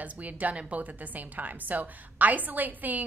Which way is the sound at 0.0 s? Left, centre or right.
Right.